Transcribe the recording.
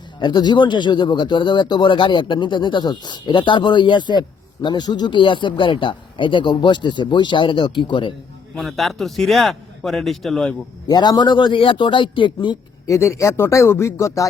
এটা তো জীবন শেষ হয়ে যাবো গা। তোরা তো এত বড় গাড়ি একটা নিতে নিতেছস, এটা তারপরে ESF মানে সুজুকি ESF গাড়িটা, এই দেখো বসতেছে, বইসা এরা দেখো কি করে। মানে তার তোর সিরিয়া পরে ডিশটা লইব। এরা মনে করো যে এতটাই টেকনিক, এদের এতটাই অভিজ্ঞতা।